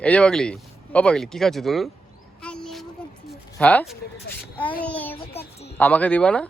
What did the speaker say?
এই যে পাগলি, ও পাগলি, কি খাচ্ছ তুমি? হ্যাঁ, আমাকে দিবা না?